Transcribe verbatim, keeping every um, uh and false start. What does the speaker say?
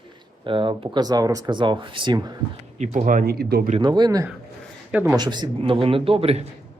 Е, Показав, розказав всім і погані, і добрі новини. Я думаю, що всі новини добрі.